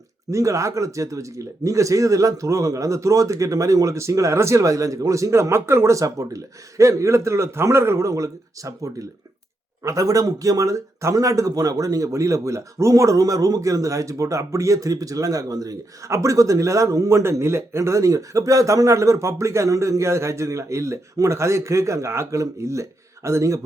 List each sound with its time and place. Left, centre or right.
0.3 s speech: right
17.1 s speech: right